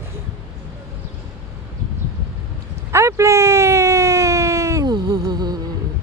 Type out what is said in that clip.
Airplane!